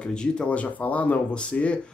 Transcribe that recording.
Acredita, ela já fala, ah, não, você